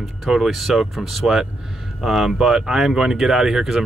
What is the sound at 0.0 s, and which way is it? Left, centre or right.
Speech, centre.